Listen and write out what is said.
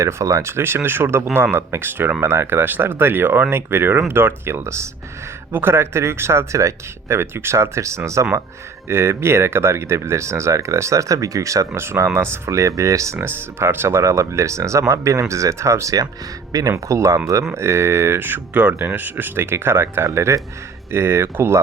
Falan açılıyor. Şimdi şurada bunu anlatmak istiyorum ben arkadaşlar. Dali'ye örnek veriyorum, 4 yıldız. Bu karakteri yükselterek, evet yükseltirsiniz ama bir yere kadar gidebilirsiniz arkadaşlar. Tabii ki yükseltme sunağından sıfırlayabilirsiniz. Parçaları alabilirsiniz ama benim size tavsiyem benim kullandığım şu gördüğünüz üstteki karakterleri kullan.